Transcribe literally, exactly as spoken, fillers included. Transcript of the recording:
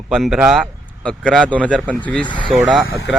पंधरा अकरा दोन हजार पंचवीस, सोळा अकरा.